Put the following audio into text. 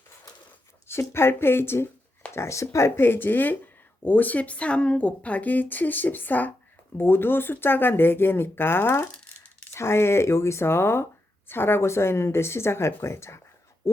18페이지. 자, 18페이지 53 곱하기 74. 모두 숫자가 4개니까 4에 여기서 4라고 써 있는데 시작할 거예요. 자,